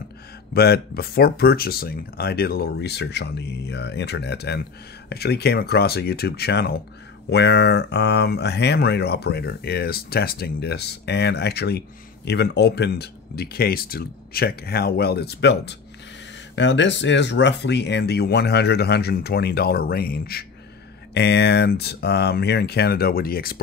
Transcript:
But before purchasing, I did a little research on the internet and actually came across a YouTube channel where a ham radio operator is testing this and actually even opened the case to check how well it's built. Now this is roughly in the $100 to $120 range, and here in Canada with the